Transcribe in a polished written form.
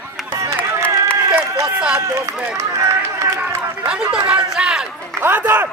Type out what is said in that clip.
Isten faszát, bazd meg! Nem mutogassál! Ádám!